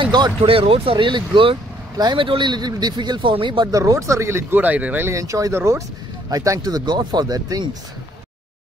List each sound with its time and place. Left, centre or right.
0.0 s speech: right
2.0 s speech: right
3.6 s speech: right
5.1 s speech: right
5.5 s speech: right
6.3 s speech: right